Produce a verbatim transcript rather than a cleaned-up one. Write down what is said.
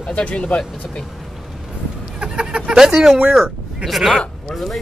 I touched you in the butt. It's okay. That's even weirder. It's not. We're related.